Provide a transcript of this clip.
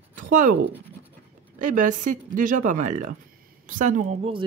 3 euros. Eh ben, c'est déjà pas mal. Ça nous rembourse.